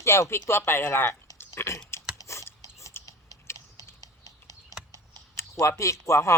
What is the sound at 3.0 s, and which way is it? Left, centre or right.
Typing, left.